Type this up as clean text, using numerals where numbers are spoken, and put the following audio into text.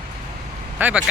ไทยประ